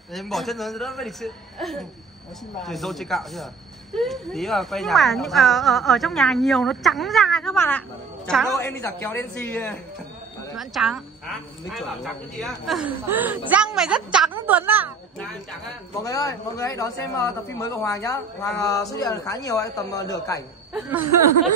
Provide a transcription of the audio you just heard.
Em bỏ chân nó rất phải lịch sự. Chơi dâu chơi cạo chứ à? Tí vào quay nhà. Nhưng mà ở trong nhà nhiều nó trắng ra các bạn ạ. Trắng đâu, em đi giả kéo đen xì. Vẫn trắng. Răng mày rất trắng Tuấn ạ. Mọi người ơi, mọi người hãy đón xem tập phim mới của Hoàng nhá. Hoàng xuất hiện khá nhiều tầm nửa cảnh.